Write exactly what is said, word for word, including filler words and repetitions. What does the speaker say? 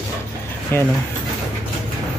Ayan o.